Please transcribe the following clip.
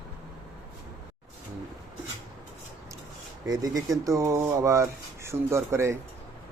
এদিকে কিন্তু আবার সুন্দর করে।